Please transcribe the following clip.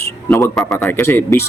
Na huwag papatay. Kasi based